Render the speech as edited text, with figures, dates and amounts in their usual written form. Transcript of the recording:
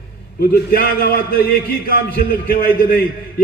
परंतु त्या गावातलं एकही काम शिल्लक ठेवायचं नाही.